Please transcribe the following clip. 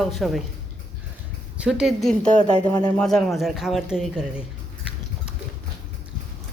সবাই ছুটির দিন তো, তাই তোমাদের মজার মজার খাবার তৈরি করে দিই।